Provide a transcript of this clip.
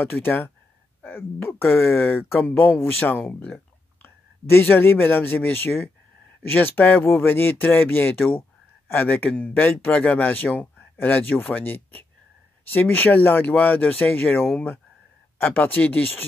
En tout temps, comme bon vous semble. Désolé, mesdames et messieurs, j'espère vous venir très bientôt avec une belle programmation radiophonique. C'est Michel Langlois de Saint-Jérôme, à partir des studios.